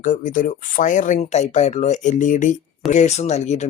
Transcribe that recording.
വിത്ത് ഒരു fire ring type ആയിട്ടുള്ള LED നൽകിയിട്ടുണ്ട്.